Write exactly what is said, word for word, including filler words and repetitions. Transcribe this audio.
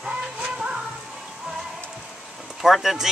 The part that's